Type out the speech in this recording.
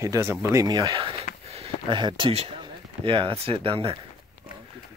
He doesn't believe me. I had two. Yeah, that's it down there.